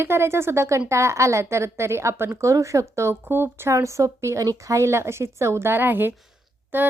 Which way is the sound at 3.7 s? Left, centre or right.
Right.